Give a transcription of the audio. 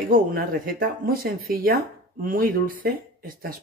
Traigo una receta muy sencilla, muy dulce. Estás